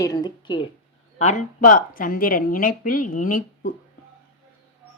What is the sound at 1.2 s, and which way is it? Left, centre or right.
Speech, left.